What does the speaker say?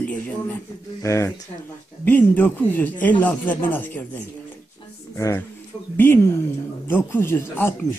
Diyeceğim ben. Evet. 1956'da ben askerden geldim. Evet. 1960.